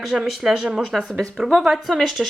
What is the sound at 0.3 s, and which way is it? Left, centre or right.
Speech, centre.